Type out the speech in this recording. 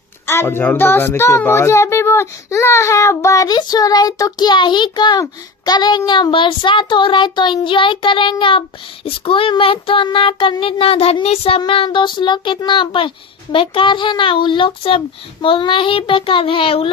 और झाड़ू लगाने के बाद मुझे भी बोलना है, बारिश हो रही तो क्या ही काम करेंगे, बरसात हो रहा है तो एंजॉय करेंगे। अब स्कूल में तो ना करनी ना धरनी सब में दोस्त लोग कितना बेकार है ना, उन लोग से बोलना ही बेकार है। उन।